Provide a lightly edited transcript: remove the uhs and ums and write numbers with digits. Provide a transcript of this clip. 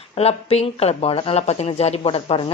நல்லா pink colour border. நல்லா பார்த்தீங்கன்னா ஜரி பார்டர் பாருங்கள்.